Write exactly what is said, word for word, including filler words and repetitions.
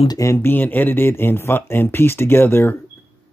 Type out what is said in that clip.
And being edited and and pieced together.